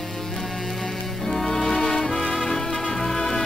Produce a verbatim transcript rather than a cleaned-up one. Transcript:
(no speech)